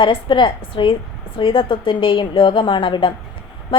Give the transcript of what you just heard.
പരസ്പരാശ്രിതത്വത്തിന്റെയും ലോകമാണവിടം.